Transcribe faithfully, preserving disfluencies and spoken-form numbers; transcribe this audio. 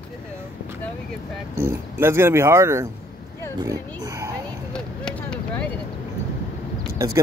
The hill. That would be good practice. That's gonna be harder. Yeah, that's what I need. I need to learn how to ride it. It's gonna.